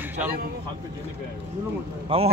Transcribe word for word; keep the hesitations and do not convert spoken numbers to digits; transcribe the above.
चारों खाल पे देने पे आए हो। मामू।